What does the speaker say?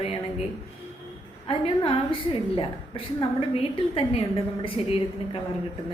പറയുകയാണെങ്കിൽ അതിൻ്റെയൊന്നും ആവശ്യമില്ല. പക്ഷെ നമ്മുടെ വീട്ടിൽ തന്നെയുണ്ട് നമ്മുടെ ശരീരത്തിന് കളർ കിട്ടുന്ന.